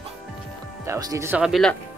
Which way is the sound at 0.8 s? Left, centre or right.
Centre.